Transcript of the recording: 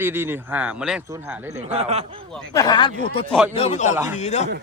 ดีๆ นี่ 5 มื้อแลง 05 เลยเลขลาว ไปหาพูดตัวทีเด้อ มันออกอีหลีเด้อ